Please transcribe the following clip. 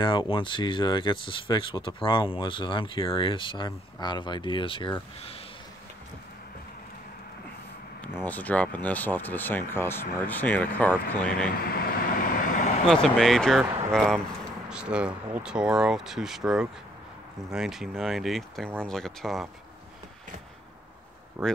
Out once he gets this fixed what the problem was, 'cause I'm curious. I'm out of ideas here. I'm also dropping this off to the same customer. I just needed a carb cleaning. Nothing major. Just a old Toro two-stroke from 1990. Thing runs like a top. Great.